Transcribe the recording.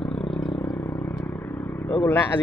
Tôi còn lạ gì.